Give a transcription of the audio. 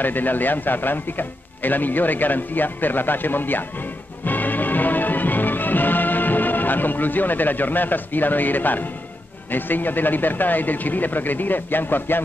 Dell'Alleanza Atlantica è la migliore garanzia per la pace mondiale. A conclusione della giornata sfilano i reparti. Nel segno della libertà e del civile progredire, fianco a fianco.